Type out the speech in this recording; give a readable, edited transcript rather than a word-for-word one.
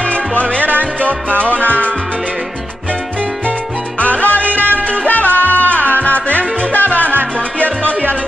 Por ver anchos pajonales. Al oír en tus sabanas conciertos y al.